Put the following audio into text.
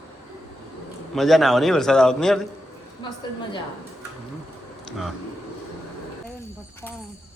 મજા ના આવે નહીં, વરસાદ આવત નહીં આવતી? મસ્ત જ મજા આવે. હા. ભટકાણું.